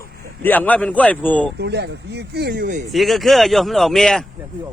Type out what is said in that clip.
เลี้ยงมาเป็นกล้วยผู้ ตัวแรกก็สีคืออยู่เว้ย สีก็คืออยู่มันออกเมีย เนี่ยคือออก